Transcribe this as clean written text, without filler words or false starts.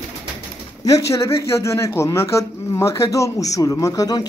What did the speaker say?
Ya kelebek ya dönek o. Makedon usulü. Makedon.